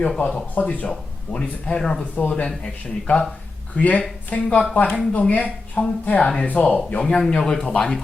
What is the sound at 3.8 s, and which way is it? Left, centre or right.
A woman's voice, left.